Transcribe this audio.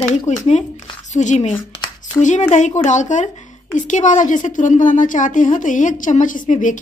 दही को इसमें सूजी में दही को डालकर इसके बाद आप जैसे तुरंत बनाना चाहते हैं तो 1 चम्मच इसमें बेकिंग।